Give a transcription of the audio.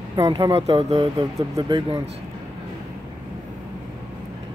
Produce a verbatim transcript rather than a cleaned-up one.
No, I'm talking about the, the, the, the, the big ones.